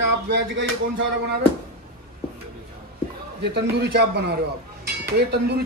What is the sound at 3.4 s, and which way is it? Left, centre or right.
Speech, right.